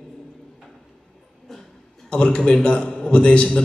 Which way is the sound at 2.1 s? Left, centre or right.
Left.